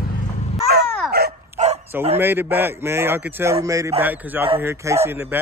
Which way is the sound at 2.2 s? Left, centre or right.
Centre.